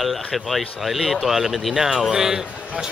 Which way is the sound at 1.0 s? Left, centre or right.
Centre.